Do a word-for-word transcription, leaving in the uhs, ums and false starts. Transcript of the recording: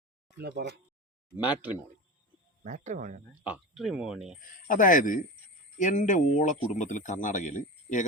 എന്നാ പറ. Matrimony. Matrimony. ആ. മാട്രിമോണി. അതായത് എന്റെ ഓള കുടുംബത്തിൽ കർണാടകയിൽ.